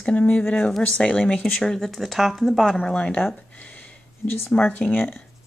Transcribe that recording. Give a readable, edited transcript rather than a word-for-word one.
Going to move it over slightly, making sure that the top and the bottom are lined up, and just marking it.